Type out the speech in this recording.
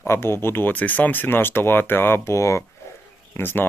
Або буду оцей сам сінаж давати, або не знаю.